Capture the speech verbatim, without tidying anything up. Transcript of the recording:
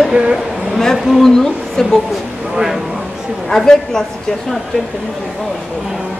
Mais pour nous, c'est beaucoup. Avec la situation actuelle que nous vivons aujourd'hui.